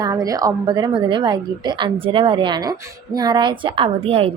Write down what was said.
രാവിലെ 9:30 മുതൽ വൈകിട്ട് 5:30 വരെയാണ്. ഞായറാഴ്ച അവധിയായിരിക്കും.